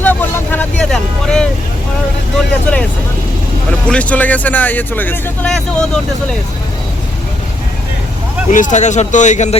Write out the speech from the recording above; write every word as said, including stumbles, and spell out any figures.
বললাম থানা দিয়ে দেন, পরে ওরা দৌড় দিয়ে চলে গেছে। মানে পুলিশ চলে গেছে না ইয়ে চলে গেছে? পুলিশে চলে গেছে, ও দৌড় দিয়ে চলে গেছে। পুলিশ থাকা সত্ত্বেও এখান থেকে।